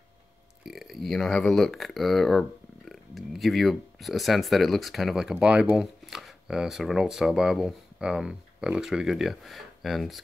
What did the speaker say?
You know, have a look or give you a sense that it looks kind of like a Bible, sort of an old style Bible. But it looks really good, yeah. And it's